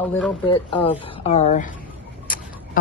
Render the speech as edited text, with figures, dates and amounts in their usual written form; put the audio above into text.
A little bit of our